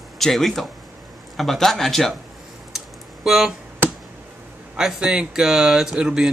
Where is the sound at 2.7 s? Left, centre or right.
Centre.